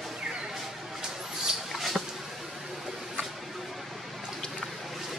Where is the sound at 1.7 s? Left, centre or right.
Centre.